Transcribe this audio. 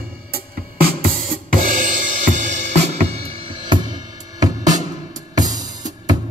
(no speech)